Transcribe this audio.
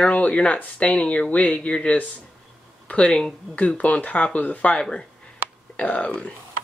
You're not staining your wig, you're just putting goop on top of the fiber.